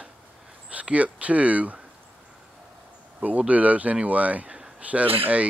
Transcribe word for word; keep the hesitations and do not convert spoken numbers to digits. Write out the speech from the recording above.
Skip two, but we'll do those anyway. Seven, eight.